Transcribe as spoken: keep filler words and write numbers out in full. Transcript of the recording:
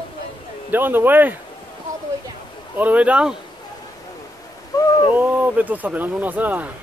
They're on the way. All the way down. All the way down. Oh, 别多擦别当中了是吧？